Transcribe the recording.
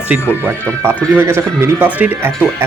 Street বলবো, একদম পাথুরি হয়ে গেছে এখন mini park street. এত।